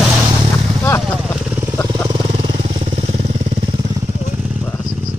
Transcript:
Bastards.